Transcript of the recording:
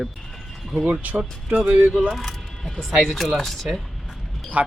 ঘুঘুর ছোট্ট বেবিগুলা একটা সাইজে চলে আসছে।